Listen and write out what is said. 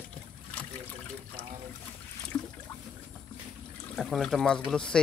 এখন এটা মাছগুলো।